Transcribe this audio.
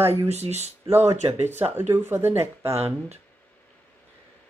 I use these larger bits, that'll do for the neckband.